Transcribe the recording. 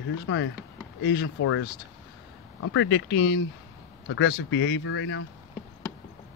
Here's my Asian forest. I'm predicting aggressive behavior right now.